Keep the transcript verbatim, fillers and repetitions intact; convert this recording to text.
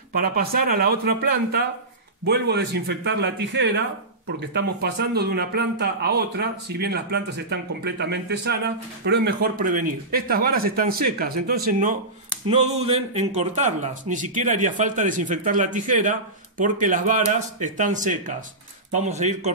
Para pasar a la otra planta, vuelvo a desinfectar la tijera, porque estamos pasando de una planta a otra, si bien las plantas están completamente sanas, pero es mejor prevenir. Estas varas están secas, entonces no, no duden en cortarlas, ni siquiera haría falta desinfectar la tijera porque las varas están secas. Vamos a ir cortando.